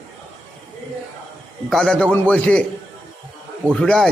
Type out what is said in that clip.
গাধা তখন বলছে, পশুরাজ।